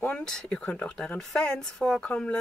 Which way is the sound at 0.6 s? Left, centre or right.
Left.